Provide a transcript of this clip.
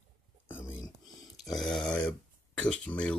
I mean, I have custom made a